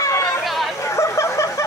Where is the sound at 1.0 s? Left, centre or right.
Left.